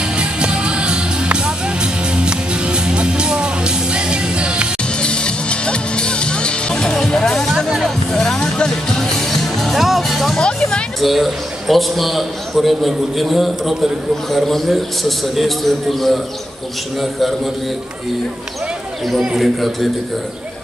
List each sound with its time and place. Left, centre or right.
0.0 s music: centre
4.9 s music: centre
10.4 s music: centre
11.0 s a man's voice: centre
19.3 s a man's voice: centre